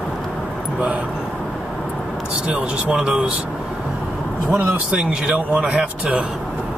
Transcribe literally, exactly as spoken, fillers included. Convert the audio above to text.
But still, just one of those, one of those things you don't want to have to.